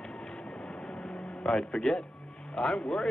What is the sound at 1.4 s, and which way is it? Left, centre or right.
A man's voice, centre.